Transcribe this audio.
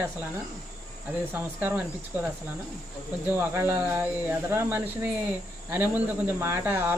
అసలు అది సంస్కారం అనిపించుకోదు అసలు. కొంచెం ఒకళ్ళ ఎదర మనిషిని అనే ముందు కొంచెం మాట.